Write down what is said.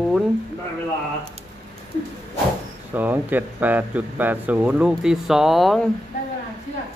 ได้เวลา 278.80 ลูกที่สอง ได้เวลาเชือก